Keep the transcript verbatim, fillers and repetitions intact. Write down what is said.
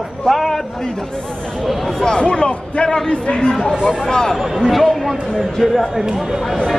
Bad leaders, full of terrorist leaders. We don't want Nigeria anymore.